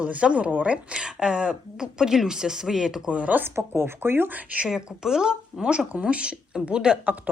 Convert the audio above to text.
З Аврори. Поділюся своєю такою розпаковкою, що я купила, може, комусь буде актуально.